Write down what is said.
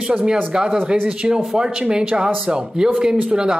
As minhas gatas resistiram fortemente à ração. E eu fiquei misturando a